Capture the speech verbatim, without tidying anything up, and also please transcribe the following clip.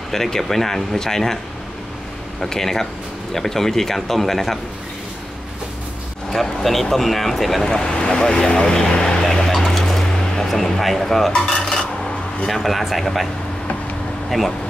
จะได้เก็บไว้นานไว้ใช้นะฮะ โอเคนะครับเดี๋ยวไปชมวิธีการต้มกันนะครับ ครับตอนนี้ต้มน้ำเสร็จแล้วนะครับแล้วก็เดี๋ยวเอานี่ใส่เข้าไป ครับสมุนไพรแล้วก็ มีน้ำปลาร้าใส่เข้าไป ให้หมด